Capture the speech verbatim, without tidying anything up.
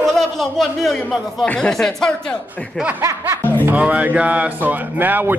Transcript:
Level on one million, motherfucker. That shit turned up. All right, guys. So now we're